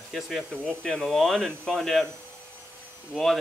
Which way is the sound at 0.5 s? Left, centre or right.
Centre.